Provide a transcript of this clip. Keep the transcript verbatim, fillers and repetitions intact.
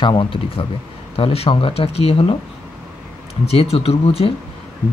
সামান্তরিক হবে। তাহলে সংজ্ঞাটা কি হলো? যে চতুর্ভুজের।